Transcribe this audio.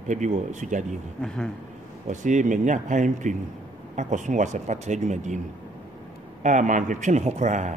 Pa bi wɔ sogyadeɛ mu. Ɔse manya kwan mprenu akɔsom wɔ asɛmpatrɛ dwumadie mu a mantwetwe me ho koraa.